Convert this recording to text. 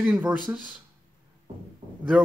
Verses, there.